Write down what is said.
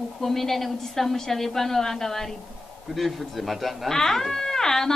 Kukomenda nekuti samusha vepano vanga varipo. Kudii futi dzematanda? Ah.